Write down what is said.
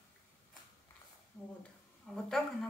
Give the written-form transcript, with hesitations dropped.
Вот. А вот так она.